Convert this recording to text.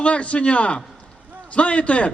Завершення. Знаєте,